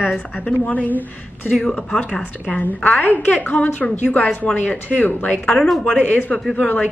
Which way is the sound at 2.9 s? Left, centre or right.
Left.